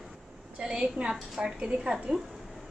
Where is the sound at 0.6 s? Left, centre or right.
Centre.